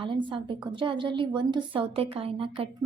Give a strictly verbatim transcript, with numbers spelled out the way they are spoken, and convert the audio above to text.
Balance ಆಗಬೇಕು ಅಂದರೆ ಅದರಲ್ಲಿ ಒಂದು ಸೌತೆಕಾಯಿನ ಕಟ್.